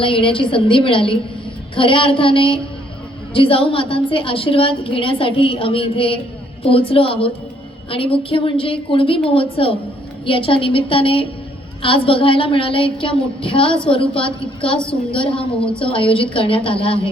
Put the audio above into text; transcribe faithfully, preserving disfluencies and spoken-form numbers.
येण्याची संधी मिळाली. खऱ्या अर्थाने जिजाऊ मातांचे आशीर्वाद घेण्यासाठी आम्ही इथे पोहोचलो आहोत आणि मुख्य म्हणजे कुणबी महोत्सव याच्या निमित्ताने आज बघायला मिळालं, इतक्या मोठ्या स्वरूपात इतका सुंदर हा महोत्सव आयोजित करण्यात आला आहे.